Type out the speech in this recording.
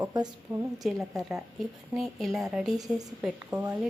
1 spoon జీలకర్ర. ఇవన్నీ ఇలా రెడీ చేసి పెట్టుకోవాలి.